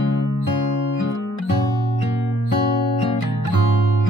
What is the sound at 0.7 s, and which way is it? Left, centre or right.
Music, left.